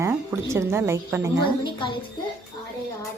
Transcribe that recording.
பிடிச்சிருந்தா லைக் பண்ணுங்கள். 9 மணி காலேஜுக்கு 6 6.